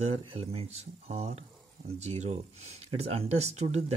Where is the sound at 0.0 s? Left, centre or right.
Right.